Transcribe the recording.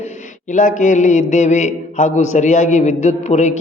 ಇಲಾಖೆಯಲ್ಲಿ ಇದ್ದೇವೆ ಹಾಗೂ ಸರಿಯಾಗಿ ವಿದ್ಯುತ್ ಪೂರೈಕೆ.